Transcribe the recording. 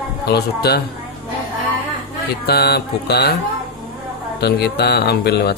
Kalau sudah, kita buka dan kita ambil lewat.